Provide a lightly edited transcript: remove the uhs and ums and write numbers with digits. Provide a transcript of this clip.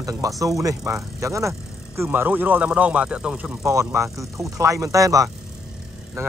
ទាំងបាក់ស៊ូនេះបាទអញ្ចឹងណាគឺមករួចរាល់តែម្ដងបាទតាក់ទងឈុតបំពន់បាទគឺធូរថ្លៃមែនតើបាទ។